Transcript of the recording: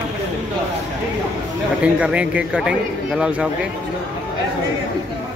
Cutting कर रहे हैं, केक कटिंग दलाल साहब के।